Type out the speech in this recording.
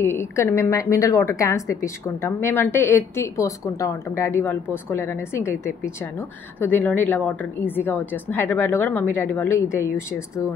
ఇక్కడ మేము mineral water cans తెప్పించుకుంటాం. మేమంటే ఎత్తి పోసుకుంటూ ఉంటాం, డాడీ వాళ్ళు పోసుకోలేరు అనేసి ఇంకా ఇది తెప్పించాను. సో దీనిలోనే ఇట్లా వాటర్ ఈజీగా వచ్చేస్తుంది. హైదరాబాద్లో కూడా మమ్మీ డాడీ వాళ్ళు ఇదే యూజ్ చేస్తూ.